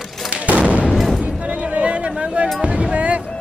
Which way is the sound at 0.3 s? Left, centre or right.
Right.